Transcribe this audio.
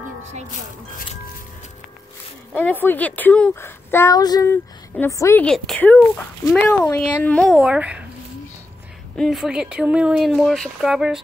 And if we get 2,000, and if we get 2 million more, and if we get 2 million more subscribers,